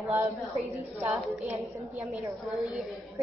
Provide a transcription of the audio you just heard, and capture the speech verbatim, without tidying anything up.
Love crazy stuff, and Cynthia made a really